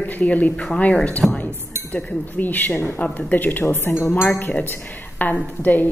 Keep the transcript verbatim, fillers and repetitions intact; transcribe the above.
Clearly prioritize the completion of the digital single market, and they